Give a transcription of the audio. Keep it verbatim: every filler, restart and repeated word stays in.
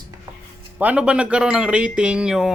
Paano ba nagkaroon ng rating yung